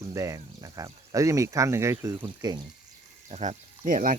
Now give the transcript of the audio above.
คุณแดงนะครับ แล้วจะมีอีกท่านหนึ่งก็คือคุณเก่ง นะครับ เนี่ยลาน